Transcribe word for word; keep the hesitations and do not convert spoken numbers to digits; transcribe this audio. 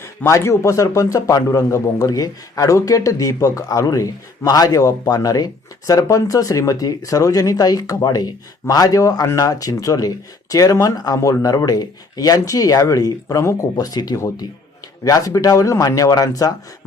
माजी उपसरपंच पांडुरंग बोंगरगे, ॲडव्होकेट दीपक आलुरे, महादेवप्पा नरे, सरपंच श्रीमती सरोजनीताई कबाडे, महादेव अण्णा चिंचोले, चेअरमन अमोल नरवडे यांची यावेळी प्रमुख उपस्थिती होती. व्यासपीठावरील मान्यवरांचा.